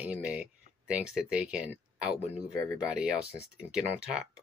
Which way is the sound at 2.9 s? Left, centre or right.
Centre.